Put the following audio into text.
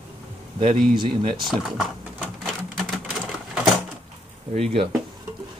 That easy and that simple. There you go.